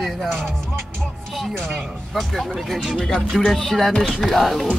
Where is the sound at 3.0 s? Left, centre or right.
Centre.